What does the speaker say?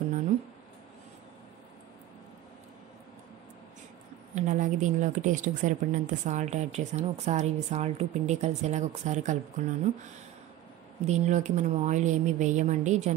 And అలాగే దీనిలోకి టేస్ట్కి సరిపడినంత సాల్ట్ యాడ్ చేశాను. ఒకసారి ఇవి సాల్ట్ పిండి కలిసేలాగా ఒకసారి కలుపుకున్నాను. దీనిలోకి మనం ఆయిల్ ఏమీ వేయమండి.